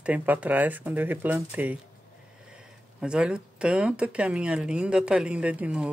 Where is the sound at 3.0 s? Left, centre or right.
Centre.